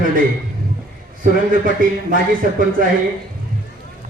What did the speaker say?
खर्डे. सुरेंद्र पाटील माजी सरपंच आहे.